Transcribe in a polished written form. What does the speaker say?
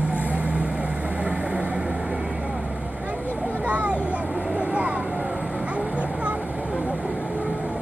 Nanti туда, я туда. Они.